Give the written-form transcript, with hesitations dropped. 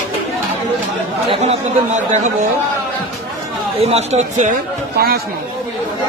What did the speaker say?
এখন আপনাদের মাছ দেখাবো। এই মাছটা হচ্ছে পাঙাশ মাছ।